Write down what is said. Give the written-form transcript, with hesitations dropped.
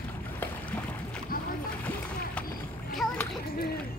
Kelly.